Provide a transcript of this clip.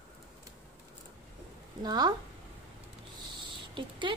Now stick it.